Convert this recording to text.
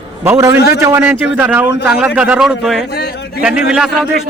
भाऊ, रवींद्र चव्हाण यांच्या विधानावरून चांगलाच गदारोळ होतोय. त्यांनी विलासराव देशमुख.